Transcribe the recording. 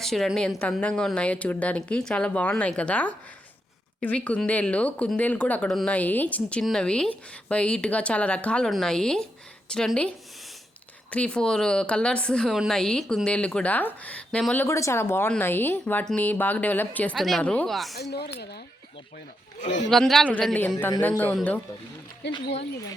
చూడండి ఎంత అందంగా ఉన్నాయో చూడడానికి, చాలా బాగున్నాయి కదా. ఇవి కుందేళ్ళు, కుందేళ్ళు కూడా అక్కడ ఉన్నాయి, చిన్న చిన్నవి వైట్గా చాలా రకాలు ఉన్నాయి. చూడండి 3-4 కలర్స్ ఉన్నాయి కుందేళ్ళు కూడా. నెమళ్ళు కూడా చాలా బాగున్నాయి, వాటిని బాగా డెవలప్ చేస్తున్నారు. రంధ్రాలు చూడండి ఎంత అందంగా ఉందో.